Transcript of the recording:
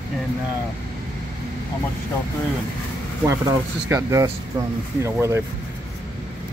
And I'm gonna just go through and wipe it off. It's just got dust from, you know, where they've